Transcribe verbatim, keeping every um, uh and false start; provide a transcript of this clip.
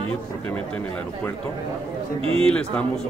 Propiamente en el aeropuerto, y le estamos